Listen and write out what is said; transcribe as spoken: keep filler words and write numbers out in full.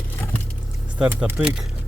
Starta pyk.